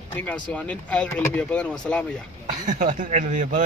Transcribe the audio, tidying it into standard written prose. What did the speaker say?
Ninkaas waa nin aad cilmiya badan, waan salaamaya. Cilmiya badan.